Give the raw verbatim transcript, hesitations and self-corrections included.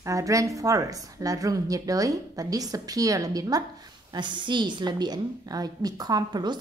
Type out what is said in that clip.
Uh, rainforest là rừng nhiệt đới và disappear là biến mất. Uh, seas là biển, uh, become polluted.